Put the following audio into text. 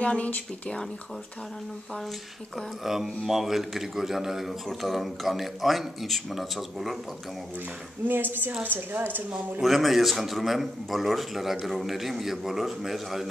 Ինչ պիտի անի խորհրդարանում, պարոն Նիկոյան։ Մանվել Գրիգորյանը խորհրդարանում կանի այն, ինչ մնացած բոլոր պատգամավորները։ Մի այսպիսի հարց էլ, հա, այսօր մամուլում։ Ուրեմն ես խնդրում եմ բոլոր լրագրողներին եւ բոլոր մեր հայ։